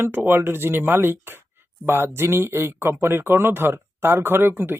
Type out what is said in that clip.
ওয়ার্ল্ডের যিনি মালিক বা যিনি এই কোম্পানির কর্ণধার, তার ঘরেও কিন্তু।